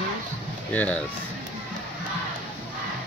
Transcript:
Yes.